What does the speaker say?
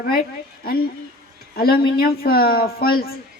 And aluminium foils.